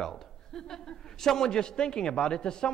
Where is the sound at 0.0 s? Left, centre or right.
Centre.